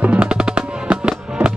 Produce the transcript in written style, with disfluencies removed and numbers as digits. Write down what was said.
(no speech)